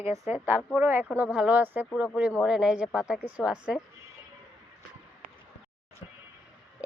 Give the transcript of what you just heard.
গেছে, তারপরেও এখনো ভালো আছে, পুরোপুরি মরে নাই, যে পাতা কিছু আছে।